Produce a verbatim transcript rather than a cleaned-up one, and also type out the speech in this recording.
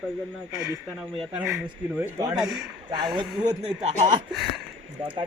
ना काय दिसताना मग येताना पण मुश्किल होईल. चावत बिवत नाही तर हात. बका.